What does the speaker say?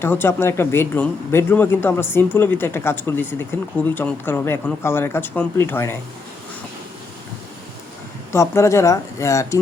এটা হচ্ছে আপনার একটা বেডরুম। বেডরুমে কিন্তু আমরা সিম্পলের ভিতরে একটা কাজ করে দিয়েছি, দেখেন খুবই চমৎকারভাবে, এখনও কালারের কাজ কমপ্লিট হয় নাই। তো আপনারা যারা টিন